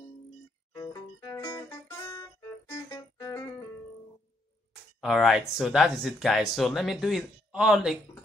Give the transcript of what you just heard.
All right, so that is it, guys. So let me do it all